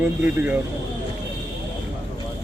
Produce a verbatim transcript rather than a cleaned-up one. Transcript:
రేవంత్ రెడ్డి గారు.